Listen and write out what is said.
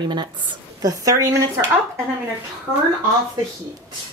Minutes. The 30 minutes are up and I'm gonna turn off the heat.